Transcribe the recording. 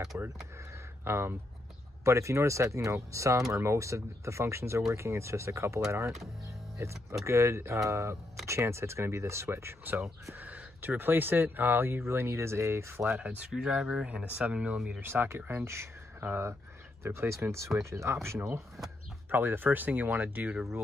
Backward. But if you notice that, you know, some or most of the functions are working, it's just a couple that aren't, it's a good chance it's going to be this switch. So to replace it, all you really need is a flathead screwdriver and a 7mm socket wrench. The replacement switch is optional. Probably the first thing you want to do to rule